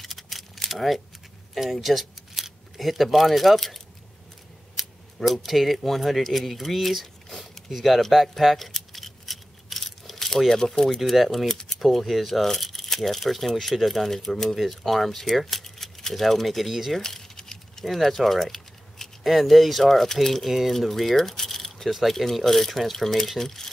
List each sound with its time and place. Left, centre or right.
0.0 s keys jangling: centre
0.7 s speech: centre
4.7 s keys jangling: centre
5.8 s speech: centre
7.2 s a sound: centre
7.7 s speech: centre
8.0 s a sound: centre
11.0 s speech: centre
14.5 s speech: centre
17.0 s a sound: centre
17.8 s speech: centre
19.2 s speech: centre
20.4 s speech: centre
20.7 s speech: centre